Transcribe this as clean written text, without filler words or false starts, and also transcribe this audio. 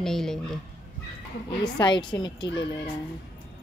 नहीं लेंगे, इस साइड से मिट्टी ले ले रहे हैं।